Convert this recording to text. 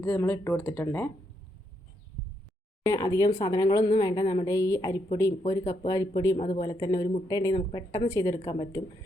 ഇത് നമ്മൾ ഇട്ട് കൊടുത്തിട്ടുണ്ട്. അധികം സാധനങ്ങളൊന്നും വേണ്ട. നമ്മുടെ ഈ അരിപ്പൊടിയും ഒരു കപ്പ് അരിപ്പൊടിയും അതുപോലെ തന്നെ ഒരു മുട്ടയുണ്ടെങ്കിൽ നമുക്ക് പെട്ടെന്ന് ചെയ്തെടുക്കാൻ പറ്റും.